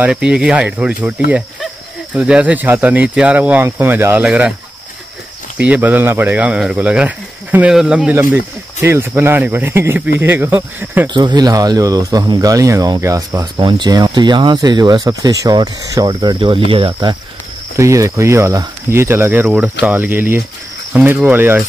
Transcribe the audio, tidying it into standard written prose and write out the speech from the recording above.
हमारे पीए की हाइट थोड़ी छोटी है, तो जैसे छाता नीचे आ रहा है वो आंखों में ज़्यादा लग रहा है। पीए बदलना पड़ेगा हमें, मेरे को लग रहा है, नहीं तो लंबी लंबी हील्स बनानी पड़ेगी पीए को। तो फिलहाल जो दोस्तों हम गालियाँ गांव के आसपास पहुंचे हैं, तो यहाँ से जो है सबसे शॉर्टकट जो लिया जाता है, तो ये देखो ये वाला, ये चला गया रोड ताल के लिए। हमीरपुर वाले।